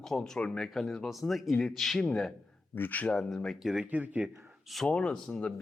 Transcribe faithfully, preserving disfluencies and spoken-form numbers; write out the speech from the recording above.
Kontrol mekanizmasını iletişimle güçlendirmek gerekir ki sonrasında.